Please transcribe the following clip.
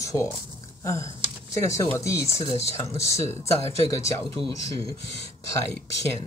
错啊，这个是我第一次的尝试，在这个角度去拍片。